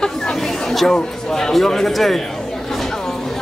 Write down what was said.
Joke. Are you having a good day?